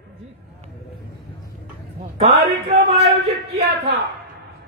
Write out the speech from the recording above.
कार्यक्रम आयोजित किया था।